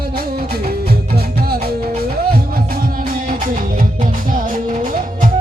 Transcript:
చేయొద్దంటారు. శివస్మరణే చేయొద్దంటారు.